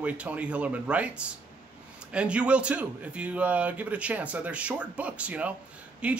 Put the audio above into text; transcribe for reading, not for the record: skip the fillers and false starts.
Way Tony Hillerman writes. And you will too, if you give it a chance. They're short books, you know. Each